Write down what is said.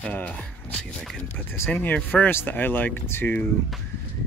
Let's see if I can put this in here. First, I like to